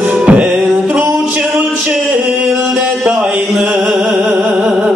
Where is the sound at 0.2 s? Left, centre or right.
Centre.